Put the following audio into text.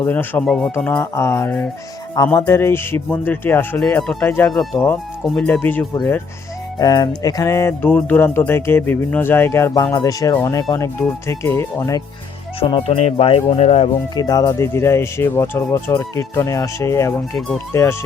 কোনোদিনও সম্ভব হতো না। আর আমাদের এই শিব মন্দিরটি আসলে এতটাই জাগ্রত কুমিল্লা বিজয়পুরের, এখানে দূর দূরান্ত থেকে বিভিন্ন জায়গার বাংলাদেশের অনেক অনেক দূর থেকে অনেক সনাতনী ভাই বোনেরা এবং কি দাদা দিদিরা এসে বছর বছর কীর্তনে আসে এবং কি ঘুরতে আসে।